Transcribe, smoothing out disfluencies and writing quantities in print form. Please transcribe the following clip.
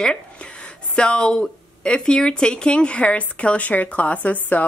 So if you're taking her Skillshare classes, so